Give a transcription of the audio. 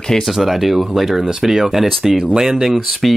Cases that I do later in this video, and it's the landing speed.